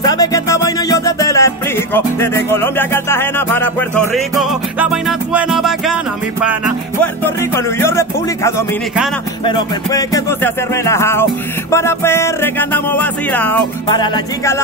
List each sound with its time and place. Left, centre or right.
0.0 s music: centre
7.5 s music: centre